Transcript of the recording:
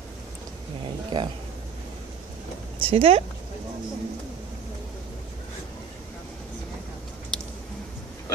There you go. See that?